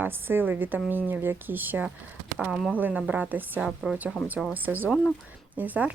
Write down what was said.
Сили вітамінів, які ще могли набратися протягом цього сезону. І зараз.